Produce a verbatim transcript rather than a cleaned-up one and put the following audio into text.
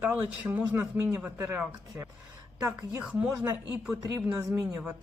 Питали, чи можна змінювати реакції. Так, їх можна і потрібно змінювати.